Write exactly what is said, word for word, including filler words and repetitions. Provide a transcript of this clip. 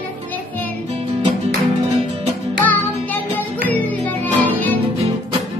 Sen. Bagym demir gül beräýen.